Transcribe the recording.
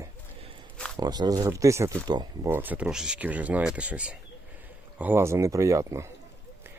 Ось, розгребтися тут, бо це трошечки вже, знаєте, щось глазу неприятно.